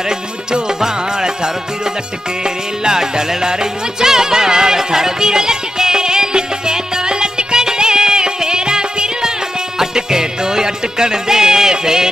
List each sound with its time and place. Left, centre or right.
0.5 s music: centre